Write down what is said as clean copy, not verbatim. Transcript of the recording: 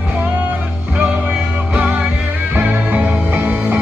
Wanna show you I am.